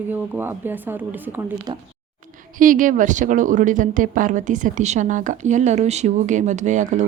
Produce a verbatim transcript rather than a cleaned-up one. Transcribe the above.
ಹೋಗುವ ಅಭ್ಯಾಸ ರೂಢಿಸಿಕೊಂಡಿದ್ದ. ಹೀಗೆ ವರ್ಷಗಳು ಉರುಳಿದಂತೆ ಪಾರ್ವತಿ, ಸತೀಶ, ನಾಗ ಎಲ್ಲರೂ ಶಿವುಗೆ ಮದುವೆಯಾಗಲು.